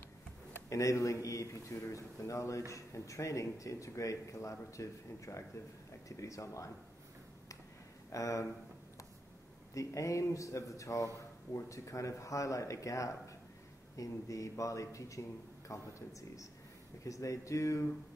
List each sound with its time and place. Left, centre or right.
0.7 s speech: left
8.1 s speech: left
9.8 s speech: left